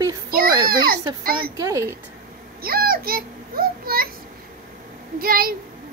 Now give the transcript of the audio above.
Before it reached the front gate. Drive.